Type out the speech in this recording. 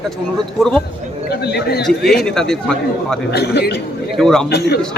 কাছে অনুরোধ করব যে এই নেতাদের ফাঁদে পা দেবেন না। কেউ রাম মন্দিরকে।